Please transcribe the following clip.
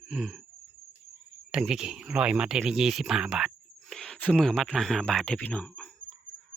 ตั้งแต่กี้ 100 มัดได้ละ 25 บาท ซุมื้อมัดละ 5 บาทเด้อพี่น้อง